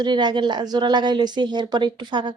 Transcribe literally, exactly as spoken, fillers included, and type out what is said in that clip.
আগে জোড়া লাগাই লইছি, এরপরে একটু ফাঁকা।